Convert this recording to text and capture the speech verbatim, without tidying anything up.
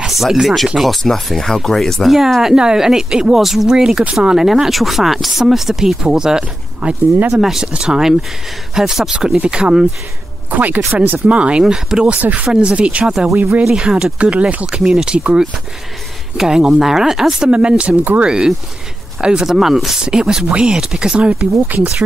Like, literally, it exactly. costs nothing. How great is that? Yeah, no, and it, it was really good fun. And in actual fact, some of the people that I'd never met at the time have subsequently become quite good friends of mine, but also friends of each other. We really had a good little community group going on there. And as the momentum grew over the months, it was weird because I would be walking through